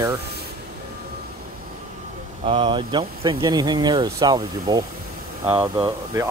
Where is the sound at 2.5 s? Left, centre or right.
Centre.